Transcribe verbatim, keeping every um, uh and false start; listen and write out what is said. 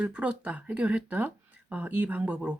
풀었다, 해결했다. 어, 이 방법으로.